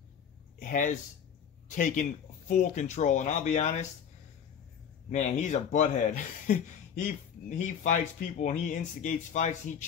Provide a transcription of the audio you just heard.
has taken full control, and I'll be honest, man, he's a butthead. He fights people and he instigates fights. He